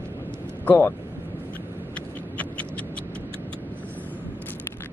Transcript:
God.